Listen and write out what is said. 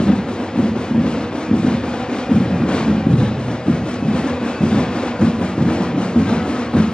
(no speech)